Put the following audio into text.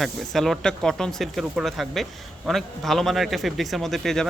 থাকবে। সালোয়ারটা কটন সিল্কের উপরে থাকবে, অনেক ভালো মানের একটা ফেব্রিক্সের মধ্যে পেয়ে যাবেন।